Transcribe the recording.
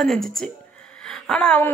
செஞ்சிச்சு. ஆனால் அவங்க.